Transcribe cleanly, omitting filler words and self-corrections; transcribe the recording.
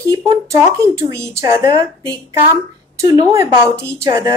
Keep on talking to each other. They come to know about each other.